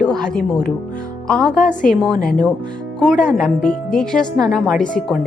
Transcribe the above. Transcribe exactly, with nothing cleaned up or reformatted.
ಹದಿಮೂರು. ಆಗ ಸೀಮೋನನು ಕೂಡ ನಂಬಿ ದೀಕ್ಷಾಸ್ನಾನ ಮಾಡಿಸಿಕೊಂಡನು.